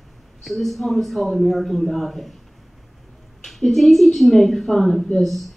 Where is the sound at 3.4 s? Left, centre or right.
Centre.